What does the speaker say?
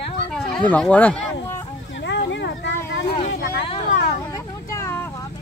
Nej mam ua na.